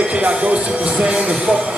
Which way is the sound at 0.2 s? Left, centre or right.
Right.